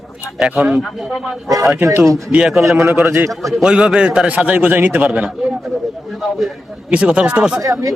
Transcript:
এখন কিন্তু বিয়ে করলে মনে করো যে ওইভাবে তারা সাজাই গোজাই নিতে পারবে না। কিছু কথা বুঝতে পারছো?